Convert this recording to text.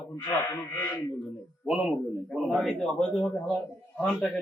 ছাড়া কোনোভাবে কোনো মূল্য নেই। কোনো মূল্য নেই, কোনো মূল্য এই যে অবৈধভাবে হারাম টাকা।